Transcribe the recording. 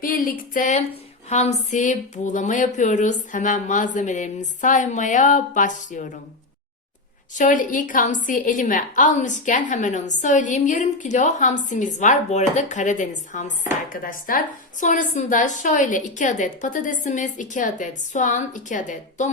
Birlikte hamsi buğulama yapıyoruz. Hemen malzemelerimi saymaya başlıyorum. Şöyle ilk hamsiyi elime almışken hemen onu söyleyeyim. Yarım kilo hamsimiz var. Bu arada Karadeniz hamsisi arkadaşlar. Sonrasında şöyle 2 adet patatesimiz, 2 adet soğan, 2 adet domates.